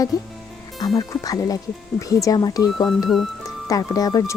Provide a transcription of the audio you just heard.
লাগে? আমার খুব ভালো লাগে ভেজা মাটির গন্ধ, তারপরে আবার।